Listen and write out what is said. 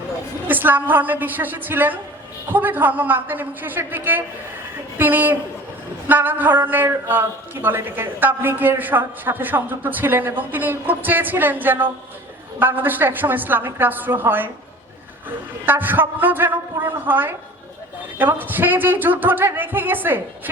ইসলাম ধর্মে বিশ্বাসী ছিলেন, খুবই ধর্ম মানতেন এবং শেষের দিকে তিনি নানান ধরনের কি বলে এটাকে, তাবলীগের সাথে সংযুক্ত ছিলেন এবং তিনি খুব চেয়েছিলেন যেন বাংলাদেশটা একসময় ইসলামিক রাষ্ট্র হয়, তার স্বপ্ন যেন পূরণ হয় এবং সে যেই যুদ্ধটা রেখে গেছে।